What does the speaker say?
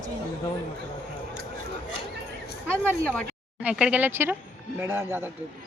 అది మరి ఇలా. ఎక్కడికి వెళ్ళొచ్చారు? మేడారం జాతర ట్రిప్.